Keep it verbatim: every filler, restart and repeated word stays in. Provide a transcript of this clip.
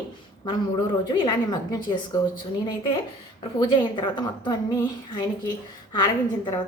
మనం మూడో రోజు ఇలా నిమగ్నం చేసుకోవచ్చు. నేనైతే పూజ అయిన తర్వాత మొత్తం అన్నీ ఆయనకి ఆరగించిన తర్వాత.